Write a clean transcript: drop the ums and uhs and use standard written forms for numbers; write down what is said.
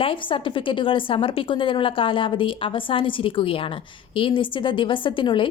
Life സർട്ടിഫിക്കറ്റുകൾ സമർപ്പിക്കുന്നതിനുള്ള കാലാവധി അവസാനിച്ചിരിക്കുകയാണ്. ഈ നിശ്ചിത ദിവസത്തിനുള്ളിൽ.